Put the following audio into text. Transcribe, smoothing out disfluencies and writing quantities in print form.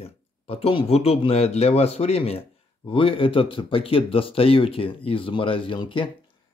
Потом в удобное для вас время вы этот пакет достаете из морозилки.